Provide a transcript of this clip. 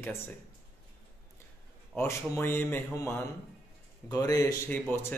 আছে। অসময়ে মেহমান ঘরে এসে বসে।